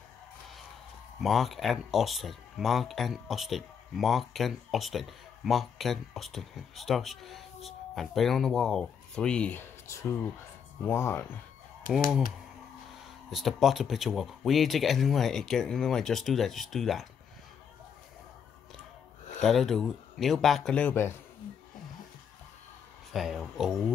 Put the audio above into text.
Mark and Austin. Mark and Austin. Mark and Austin. Mark and Austin. Starts and put on the wall. 3, 2, 1. Whoa. It's the bottom picture wall. We need to get in the way. Get in the way. Just do that. Just do that. That'll do. Kneel back a little bit. Fail. Oh.